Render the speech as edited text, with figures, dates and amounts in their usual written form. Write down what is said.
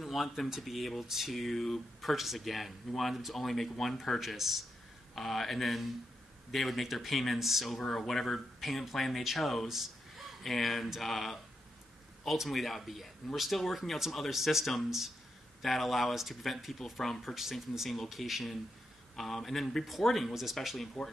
Want them to be able to purchase again. We wanted them to only make one purchase, and then they would make their payments over whatever payment plan they chose, and ultimately that would be it. And we're still working out some other systems that allow us to prevent people from purchasing from the same location. And then reporting was especially important.